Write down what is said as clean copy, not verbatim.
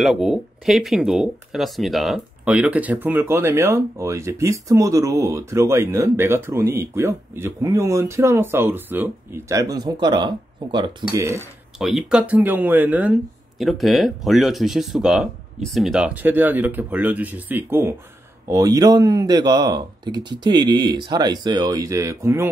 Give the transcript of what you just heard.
말라고 테이핑도 해놨습니다. 이렇게 제품을 꺼내면 이제 비스트 모드로 들어가 있는 메가트론이 있고요. 이제 공룡은 티라노사우루스, 이 짧은 손가락 두 개. 입 같은 경우에는 이렇게 벌려 주실 수가 있습니다. 최대한 이렇게 벌려 주실 수 있고, 이런 데가 되게 디테일이 살아 있어요. 이제 공룡.